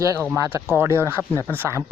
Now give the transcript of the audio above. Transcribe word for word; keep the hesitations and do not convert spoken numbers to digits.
แยกออกมาจากกอเดียวนะครับเนี่ยเป็นสาม